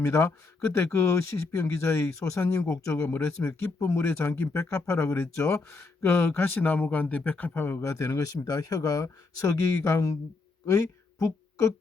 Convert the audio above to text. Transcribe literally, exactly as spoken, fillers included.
그때 그 시편 기자의 소사님 곡조가 뭐랬습니까? 깊은 물에 잠긴 백합화라 그랬죠. 그 가시나무 가운데 백합화가 되는 것입니다. 혀가 서기강의 북극.